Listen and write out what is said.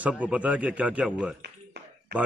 सबको पता है कि क्या क्या हुआ है।